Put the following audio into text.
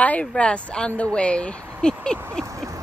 Rest on the way.